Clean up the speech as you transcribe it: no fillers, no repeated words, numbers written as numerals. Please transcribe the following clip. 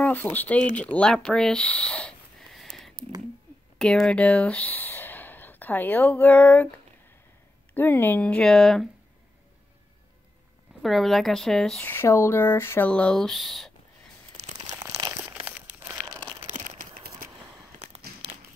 Full stage, Lapras, Gyarados, Kyogre, Greninja, whatever that guy says, Shoulder, Shellos.